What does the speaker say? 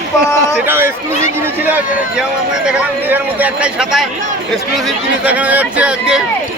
সেটাও এক্সক্লুসিভ জিনিস ছিল, যেরকম আমরা দেখালাম দীঘার মধ্যে একটাই ছাতায় এক্সক্লুসিভ জিনিস দেখানো যাচ্ছে আজকে।